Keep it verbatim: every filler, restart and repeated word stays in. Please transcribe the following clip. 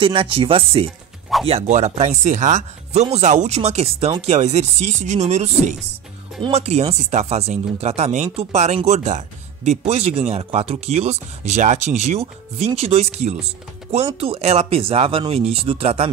Alternativa C. E agora, para encerrar, vamos à última questão, que é o exercício de número seis. Uma criança está fazendo um tratamento para engordar. Depois de ganhar quatro quilos, já atingiu vinte e dois quilos. Quanto ela pesava no início do tratamento?